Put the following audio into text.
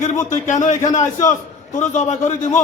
তুই কেন এখানে আইসস, তোরে জবা করে দিব।